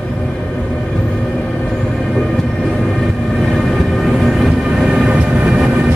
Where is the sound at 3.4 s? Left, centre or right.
Centre.